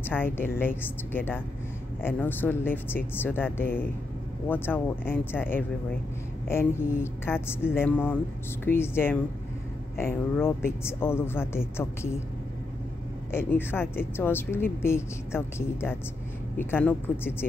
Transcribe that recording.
Tie the legs together and also lift it so that the water will enter everywhere. And he cut lemon, squeeze them and rub it all over the turkey. And in fact, it was really big turkey that you cannot put it.